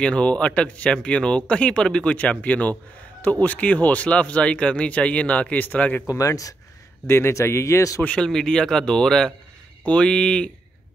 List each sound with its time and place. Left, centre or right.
0.0 s speech: centre
6.0 s speech: left
7.1 s a man's voice: left
8.0 s a man's voice: centre